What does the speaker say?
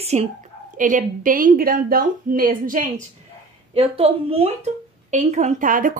Ele é bem grandão mesmo, gente. Eu tô muito encantada.